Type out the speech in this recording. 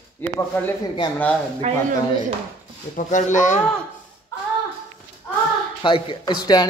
ये पकड़ ले, फिर कैमरा दिखाता हूँ। ये पकड़ ले। हाँ, स्टैंड।